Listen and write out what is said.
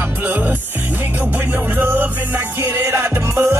Blood. Nigga with no love and I get it out the mud.